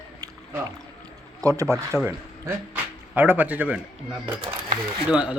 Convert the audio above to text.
കുറച്ച് പച്ചച്ചവയുണ്ട്. അവിടെ പച്ചച്ചവയുണ്ട്. ഇത് അത്.